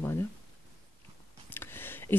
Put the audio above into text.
Wana.